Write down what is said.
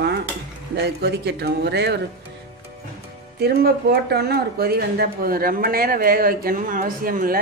இந்த கொதிக்கட்டும். ஒரே ஒரு திரும்ப போட்டோன்னா ஒரு கொதி வந்தால் போதும். ரொம்ப நேரம் வேக வைக்கணும் அவசியம் இல்லை.